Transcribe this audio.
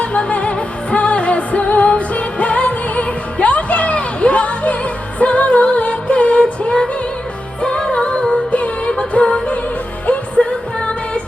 맘에 살아 숨쉴 테니 여기 여기 서로의 끝이 아닌 새로운 기본 익숙함의.